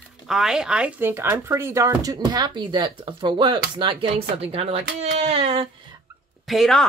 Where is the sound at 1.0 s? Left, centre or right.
Right.